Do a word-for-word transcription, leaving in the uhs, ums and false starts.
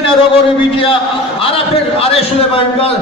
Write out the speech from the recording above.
როგორი ბიჭია, არაფერ არ ეშლება იმ.